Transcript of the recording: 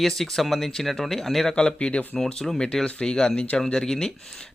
డిఎస్సికి సంబంధించినటువంటి అన్ని రకాల పీడిఎఫ్ నోట్స్లు, మెటీరియల్స్ ఫ్రీగా అందించడం జరిగింది.